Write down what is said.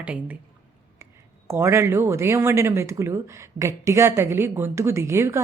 అయింది. కోడళ్ళు ఉదయం వండిన మెతుకులు గట్టిగా తగిలి గొంతుకు దిగేవి.